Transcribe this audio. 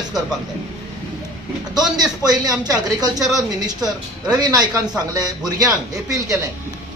करपाक जाय. 2 दीस पयलीं आमचे अग्रिकल्चरल मिनिस्टर रवी नायकान सांगलें, भुरग्यांक एपील केलें.